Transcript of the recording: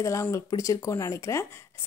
இதெல்லாம் உங்களுக்கு பிடிச்சிருக்கும்னு நினைக்கிறேன்.